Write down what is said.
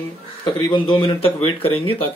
तकरीबन 2 मिनट तक वेट करेंगे ताकि।